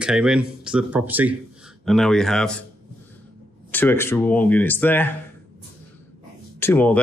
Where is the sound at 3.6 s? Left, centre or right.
Centre.